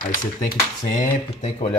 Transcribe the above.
Aí você sempre tem que olhar.